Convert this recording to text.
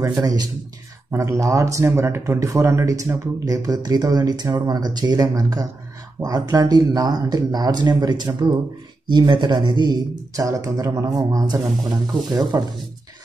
వెంటనే చేసినాం. మనకు లార్జ్ నెంబర్ అంటే 2400 ఇచ్చినప్పుడు లేకపోతే 3000 ఇచ్చినప్పుడు మనకు అది చేయలేం కనుక అట్లాంటి అంటే లార్జ్ నెంబర్ ఇచ్చినప్పుడు ఈ మెథడ్ అనేది చాలా తొందరగా మనము ఆన్సర్ కనుక్కోవడానికి ఉపయోగపడుతుంది.